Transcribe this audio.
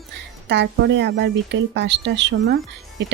তারপরে আবার বিকেল 5টার সময় এটা।